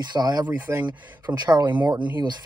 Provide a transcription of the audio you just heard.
Saw everything from Charlie Morton. He was